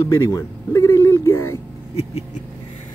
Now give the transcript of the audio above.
Bitty one. Look at that little guy.